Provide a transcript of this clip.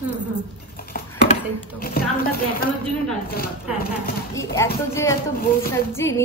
কানটা দেখানোর জন্য ডালটা। হ্যাঁ হ্যাঁ। এত যে এত বউ সাজছি।